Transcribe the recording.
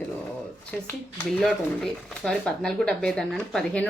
వచ్చేసి బిల్ ఒకటి ఉంది. సారీ, 14.75 అన్నాను, 15.